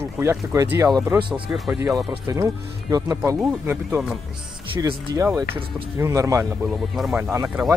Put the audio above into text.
Хуяк такое одеяло бросил, сверху одеяло простыню. И вот на полу, на бетонном, через одеяло и через простыню нормально было, вот нормально. А на кровати